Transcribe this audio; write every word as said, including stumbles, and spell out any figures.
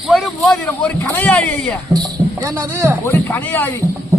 ஒரு மோதிரம், ஒரு கணையாழி ஐயா. என்னது? ஒரு கணையாழி.